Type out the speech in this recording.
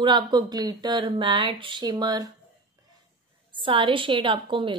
पूरा आपको glitter, mat, shimmer सारे शेड आपको मिल।